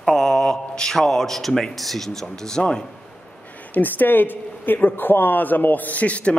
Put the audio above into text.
are charged to make decisions on design. Instead, it requires a more systematic